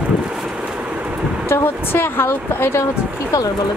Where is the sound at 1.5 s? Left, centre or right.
Left.